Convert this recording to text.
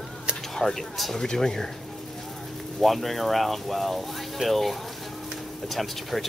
Target. What are we doing here? Wandering around while Phil attempts to purchase.